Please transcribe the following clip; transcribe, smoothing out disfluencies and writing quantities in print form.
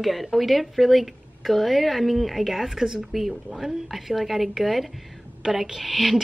Good. We did really good. I mean, I guess because we won. I feel like I did good, but I can't.